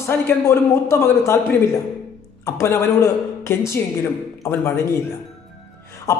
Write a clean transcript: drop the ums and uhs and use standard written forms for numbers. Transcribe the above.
സംസാരിക്കാൻ പോലും മൂത്ത മകന് താല്പര്യമില്ല. അപ്പൻ അവനോട് കെഞ്ചിയെങ്കിലും അവൻ വഴങ്ങിയില്ല.